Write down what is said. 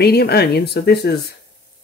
Medium onion, so this is